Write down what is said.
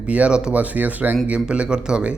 BR অথবা CS rank game play করতে হবে।